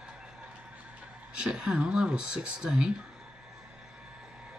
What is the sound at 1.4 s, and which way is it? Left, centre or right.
Speech, centre.